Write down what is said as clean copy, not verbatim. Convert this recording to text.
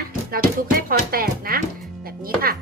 เราจะทุบให้พอแตกนะ แบบนี้ค่ะ